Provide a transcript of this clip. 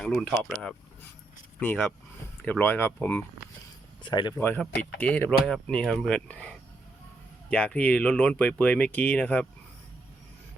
รุ่นท็อปนะครับ นี่ครับ เรียบร้อยครับ ผม ใส่เรียบร้อยครับ ปิดเก๊เรียบร้อยครับนี่ครับเพื่อน จากที่ล้นๆเปื่อยๆเมื่อกี้นะครับ